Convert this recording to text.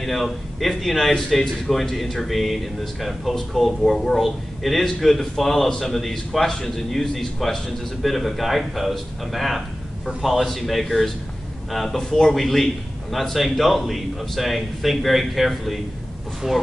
You know, if the United States is going to intervene in this kind of post-Cold War world, it is good to follow some of these questions and use these questions as a bit of a guidepost, a map for policymakers before we leap. I'm not saying don't leap. I'm saying think very carefully before.